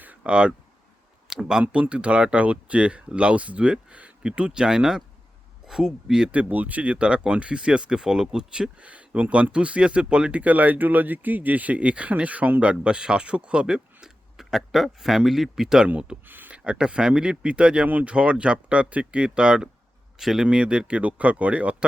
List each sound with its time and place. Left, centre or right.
0.2 s speech: right
1.4 s speech: centre
1.6 s speech: right; by 6.3 s centre
6.5 s speech: right; by 8.7 s centre
8.8 s speech: right
10.4 s speech: right; by 14.1 s centre
14.3 s speech: centre
16.2 s speech: right
16.7 s speech: right
20.1 s speech: centre
20.5 s speech: right